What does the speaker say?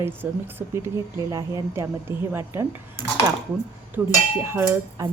Mix पीठ घेतलेलं आहे आणि त्यामध्ये हे वाटण टाकून थोडीशी हळद आणि.